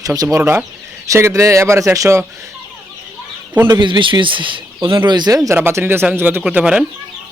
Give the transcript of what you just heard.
সবচেয়ে বড়টা। সেক্ষেত্রে এভারেজ 115 পিস 20 পিস ওজন রয়েছে। যারা বাচ্চা নিতে চান যোগাযোগ করতে পারেন।